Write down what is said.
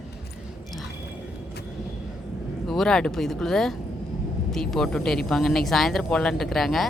ஊரா அடுப்பு, இதுக்குள்ளே தீ போட்டுவிட்டு எரிப்பாங்க. இன்றைக்கி சாயந்தரம் போடலான்னு இருக்கிறாங்க.